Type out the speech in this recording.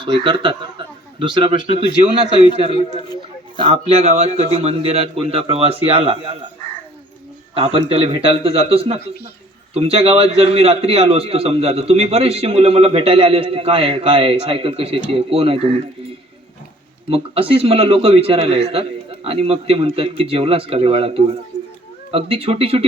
सोय करतात. दुसरा प्रश्न तू जेवणाचा विचारला, तर आपल्या गावात कधी मंदिरात कोणता प्रवासी आला तर आपण त्याला भेटायला तर जातोच ना. तुमच्या गावात जर मी रात्री आलो असतो समजा, तर तुम्ही बरेचसे मुलं मला भेटायला आले असते, काय आहे काय आहे, सायकल कशाची आहे, कोण आहे तुम्ही. मग असेच मला लोक विचारायला येतात आणि मग ते म्हणतात की जेवलास का रे बाळा तू? अगदी छोटी छोटी.